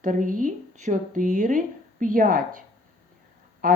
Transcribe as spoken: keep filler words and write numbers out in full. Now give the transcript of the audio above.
Три, чотири, п'ять.